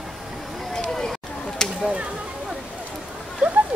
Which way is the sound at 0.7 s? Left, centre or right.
Centre.